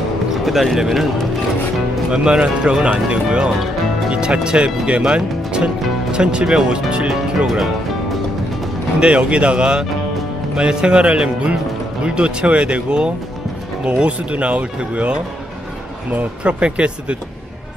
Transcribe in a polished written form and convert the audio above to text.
갖고 다니려면은 웬만한 트럭은 안 되고요. 이 자체 무게만 1757kg. 근데 여기다가 만약 생활하려면 물도 채워야 되고, 뭐 오수도 나올 테고요. 뭐 propane 가스도.